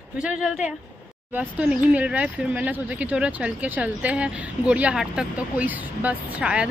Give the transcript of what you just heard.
तो चलो चलते हैं। बस तो नहीं मिल रहा है, फिर मैंने सोचा कि थोड़ा चल के चलते हैं गड़ियाहाट तक, तो कोई बस शायद।